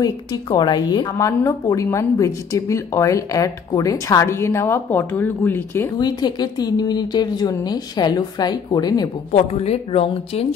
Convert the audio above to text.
একটি কড়াইয়ে সামান্য পরিমাণ vegetable oil add করে ছাড়িয়ে নেওয়া পটলগুলিকে 2 থেকে 3 মিনিটের জন্য শ্যালো ফ্রাই করে নেব। পটলের রং চেঞ্জ।